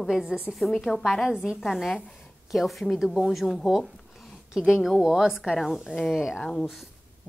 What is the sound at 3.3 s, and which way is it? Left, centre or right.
Speech, centre.